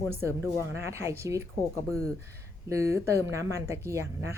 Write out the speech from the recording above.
บุญเสริมดวงนะคะไถ่ชีวิตโคกระบือ หรือเติมน้ำมันตะเกียงนะ